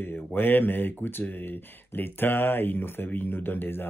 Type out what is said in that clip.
Ouais, mais écoute, l'État, il nous donne des